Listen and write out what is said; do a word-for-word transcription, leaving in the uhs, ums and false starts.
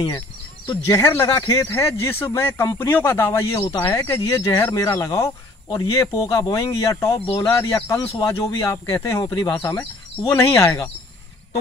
है। तो जहर लगा खेत है जिसमें कंपनियों का दावा ये होता है कि ये जहर मेरा लगाओ और ये पोका बोइंग या टॉप बॉलर या कंसवा जो भी आप कहते हो अपनी भाषा में, वो नहीं आएगा। तो।